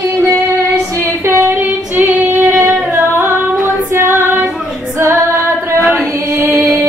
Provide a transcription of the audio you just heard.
Bine și fericire, la mulți ani să trăiți!